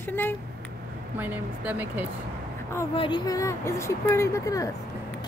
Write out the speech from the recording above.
Your name? My name is Demekech. All right, you hear that? Isn't she pretty? Look at us.